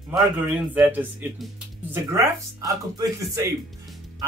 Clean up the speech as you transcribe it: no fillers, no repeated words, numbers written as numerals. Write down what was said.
margarine that is eaten. The graphs are completely the same.